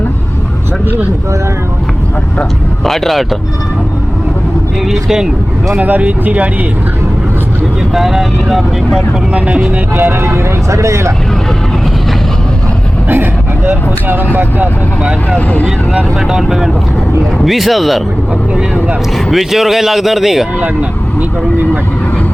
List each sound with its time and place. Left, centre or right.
2.8 s speech: centre
4.9 s speech: centre
5.8 s speech: right
7.9 s speech: centre
9.3 s speech: centre
10.0 s speech: right
10.7 s speech: right
13.7 s speech: right
15.4 s speech: left
16.2 s speech: centre
19.1 s speech: centre